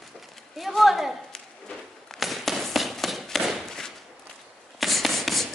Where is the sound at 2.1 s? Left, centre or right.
Centre.